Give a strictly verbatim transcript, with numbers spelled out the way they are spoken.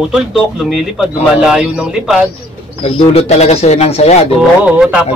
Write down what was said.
Tumutuldok, lumilipad, lumalayo ng lipad. Nagdulot talaga sa'yo ng saya, di ba? Oo, tapos.